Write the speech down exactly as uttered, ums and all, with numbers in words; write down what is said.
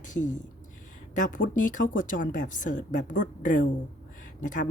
ที ดาวพุธนี้เขาโคจรแบบเสิร์ชแบบรวดเร็ว นะคะ